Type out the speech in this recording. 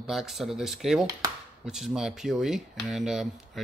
Back side of this cable, which is my PoE, and I